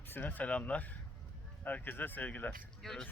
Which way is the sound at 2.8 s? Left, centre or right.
Centre.